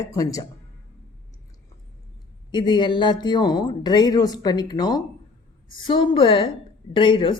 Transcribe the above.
கொஞ்சம். இது எல்லாத்தையும் ட்ரை ரோஸ்ட் பண்ணிக்கணும். சோம்பை ட்ரை ரோஸ்ட்.